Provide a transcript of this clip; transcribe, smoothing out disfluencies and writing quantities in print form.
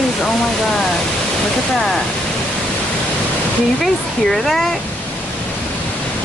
Oh my God, look at that. Can you guys hear that?